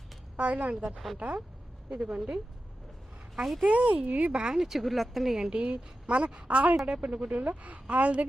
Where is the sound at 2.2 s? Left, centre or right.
Right.